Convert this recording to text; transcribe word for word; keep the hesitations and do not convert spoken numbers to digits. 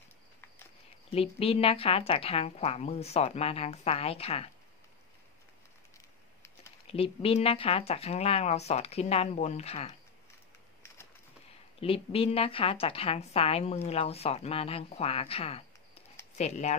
ริบบิ้นนะคะจากทางขวามือสอดมาทางซ้ายค่ะ ริบบิ้นนะคะจากข้างล่างเราสอดขึ้นด้านบนค่ะ ริบบิ้นนะคะจากทางซ้ายมือเราสอดมาทางขวาค่ะ เสร็จแล้ว